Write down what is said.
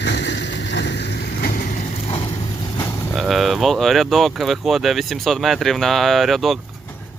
Рядок виходить 800 метрів на рядок.